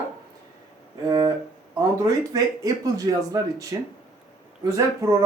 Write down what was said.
Android ve Apple cihazlar için özel program.